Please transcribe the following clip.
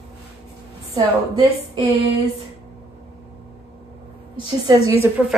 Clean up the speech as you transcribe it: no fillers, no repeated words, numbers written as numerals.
So this is, it just says use a